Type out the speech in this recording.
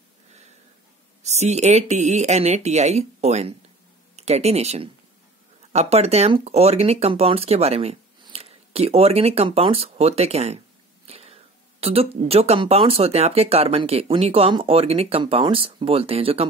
CATENATION, catenation. अब पढ़ते हैं हम ऑर्गेनिक कंपाउंड्स के बारे में कि ऑर्गेनिक कंपाउंड्स होते क्या हैं। तो जो कंपाउंड्स होते हैं आपके कार्बन के, उन्हीं को हम ऑर्गेनिक कंपाउंड्स बोलते हैं। जो